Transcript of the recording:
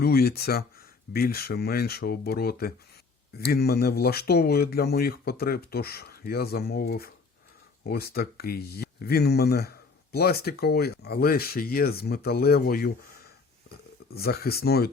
Регулюється більше, менше обороти. Він мене влаштовує для моїх потреб, тож я замовив ось такий. Він у мене пластиковий, але ще є з металевою захисною.